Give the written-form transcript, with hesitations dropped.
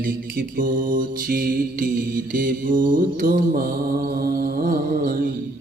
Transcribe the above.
লিখব চিঠি দেব তোমায়।